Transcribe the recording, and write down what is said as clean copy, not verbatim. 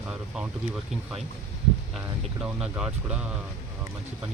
Are found to be working fine and ఇక్కడ ఉన్న guards కూడా మంచి పని.